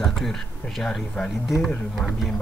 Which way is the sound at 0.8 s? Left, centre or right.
Centre.